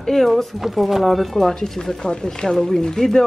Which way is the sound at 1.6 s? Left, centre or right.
Left.